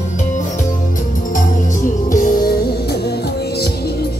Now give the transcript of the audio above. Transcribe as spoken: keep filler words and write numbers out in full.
爱情的归期。